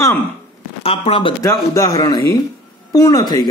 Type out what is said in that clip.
આમ આપણા બધા ઉદાહરણ અહીં પૂર્ણ થઈ ગયા.